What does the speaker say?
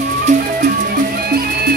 (no speech)